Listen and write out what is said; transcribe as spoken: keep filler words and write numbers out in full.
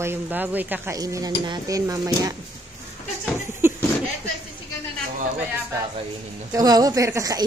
Yung baboy, kakainin na natin mamaya. Eto, isisigang na natin sa Kawawa, tapos bayabas. kakainin na. Kawawa, pero kakainin.